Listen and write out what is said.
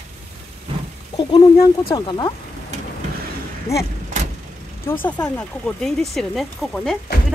ここのにゃんこちゃんかなね。業者さんがここ出入りしてるね。ここね。